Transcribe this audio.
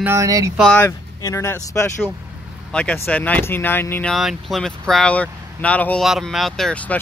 985 internet special. Like I said, 1999 Plymouth Prowler. Not a whole lot of them out there, especially.